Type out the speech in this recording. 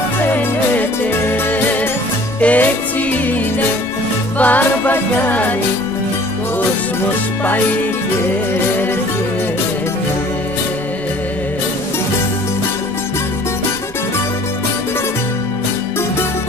Φαίνεται, έτσι είναι Βαρβαγιάννη, κόσμος πάει και έρχεται.